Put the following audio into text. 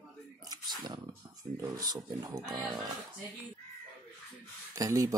Windows open होगा। पहली बार।